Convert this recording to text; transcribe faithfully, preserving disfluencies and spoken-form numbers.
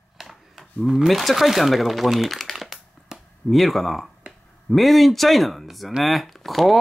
めっちゃ書いてあるんだけど、ここに。見えるかな？ Made in China なんですよね。こ